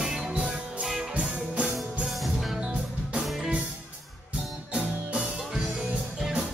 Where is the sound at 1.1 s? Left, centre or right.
Right.